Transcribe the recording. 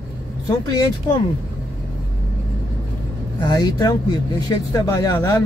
Sou um cliente comum. Aí tranquilo, deixei de trabalhar lá.